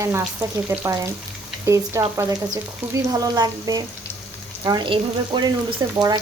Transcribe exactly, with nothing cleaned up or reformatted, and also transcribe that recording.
নাস্তা খেতে পারেন। টেস্টটা আপনাদের কাছে খুবই ভালো লাগবে, কারণ এইভাবে করে নুডলসের বড়া।